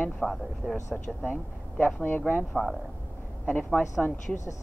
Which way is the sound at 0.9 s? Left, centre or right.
Left.